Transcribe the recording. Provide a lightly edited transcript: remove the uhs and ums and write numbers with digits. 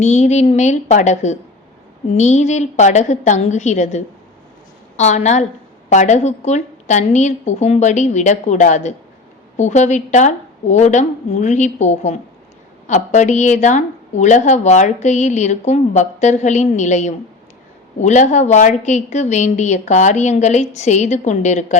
நீரின் மேல் படகு. நீரில் படகு தங்குகிறது. ஆனால் படகுக்குள் தண்ணீர் புகும்படி விடக்கூடாது. புகவிட்டால் ஓடம் முழுகிப் போகும். அப்படியேதான் உலக வாழ்க்கையில் இருக்கும் பக்தர்களின் நிலையும். உலக வாழ்க்கைக்கு வேண்டிய காரியங்களைச் செய்து கொண்டிருக்கலாம்.